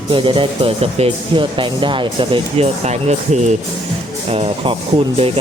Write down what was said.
เพื่อจะได้เปิด special thanks ได้ special thanks ก็คือ ขอบคุณโดย